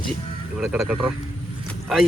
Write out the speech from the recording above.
ഇവിടെ കിടക്കട്ടെ.